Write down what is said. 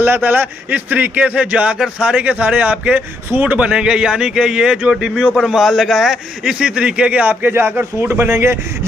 अल्लाह ताला इस तरीके से जाकर सारे के सारे आपके सूट बनेंगे, यानी कि ये जो डिम्मियों पर माल लगा है इसी तरीके के आपके जाकर सूट बनेंगे।